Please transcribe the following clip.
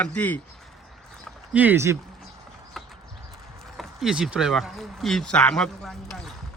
วันที่20 20เท่าไหร่วะ23ครับ